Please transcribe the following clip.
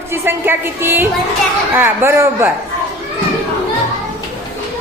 ची संख्या किती? हा, बरोबर.